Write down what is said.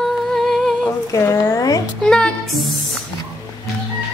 Okay. Next.